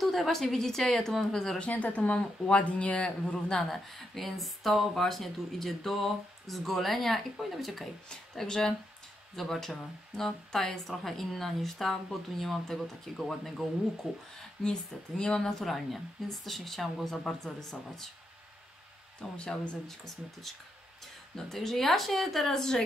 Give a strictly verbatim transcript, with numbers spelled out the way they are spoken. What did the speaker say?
Tutaj właśnie widzicie, ja tu mam trochę zarośnięte, tu mam ładnie wyrównane, więc to właśnie tu idzie do zgolenia i powinno być ok. Także zobaczymy. No ta jest trochę inna niż ta, bo tu nie mam tego takiego ładnego łuku. Niestety, nie mam naturalnie, więc też nie chciałam go za bardzo rysować. To musiałaby zrobić kosmetyczka. No także ja się teraz żegnam.